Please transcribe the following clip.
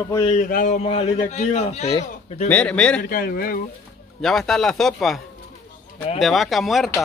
Vamos a salir de aquí, va. Sí. Mire, mire. Ya va a estar la sopa de vaca muerta.